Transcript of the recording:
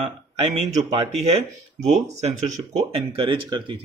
I mean जो party है वो सेंसरशिप को एनकरेज करती थी।